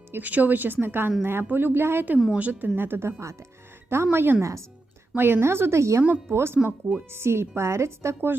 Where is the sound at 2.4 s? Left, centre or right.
Right.